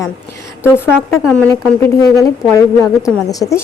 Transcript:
তো ফ্রকটা মানে কমপ্লিট হয়ে গেলে পরের ব্লগে তোমাদের সাথে।